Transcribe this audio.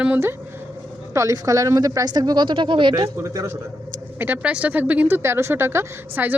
মধ্যে টলিফ কালারের মধ্যে প্রাইস থাকবে কত টাকা ভাই এটা? প্রাইস পড়বে 1300 টাকা। এটা প্রাইসটা থাকবে কিন্তু 1300 টাকা। সাইজ।